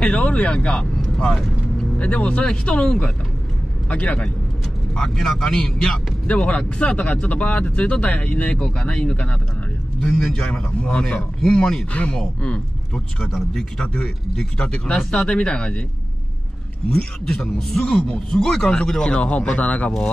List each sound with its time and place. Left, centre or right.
0.0 s speech: left
8.5 s speech: centre
10.1 s speech: centre
11.9 s speech: left
16.8 s a man's voice: centre; by 19.9 s left